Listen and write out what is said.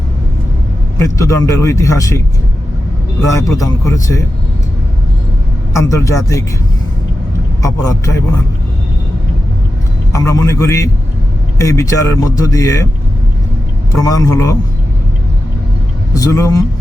মৃত্যুদণ্ডের ঐতিহাসিক রায় প্রদান করেছে আন্তর্জাতিক অপরাধ ট্রাইব্যুনাল। আমরা মনে করি এই বিচারের মধ্য দিয়ে প্রমাণ হলো জুলুম।